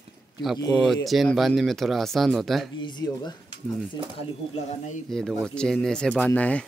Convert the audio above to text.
आपको चेन बांधने में थोड़ा आसान होता है। काफी इजी होगा। सिर्फ खाली हुक लगाना ही। ये देखो, चेन ऐसे बांधना है।